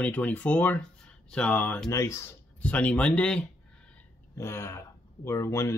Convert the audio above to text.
2024. It's a nice sunny Monday. We're one of